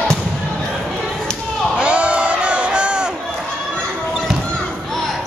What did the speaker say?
Oh, no, no.